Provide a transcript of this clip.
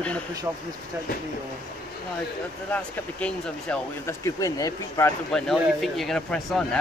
Going to push on from this potentially, or? No, the last couple of games, obviously, oh, that's a good win there. Beat Bradford 1-0. You think you're going to press on now?